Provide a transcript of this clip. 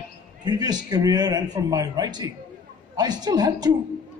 previous career and from my writing, I still had to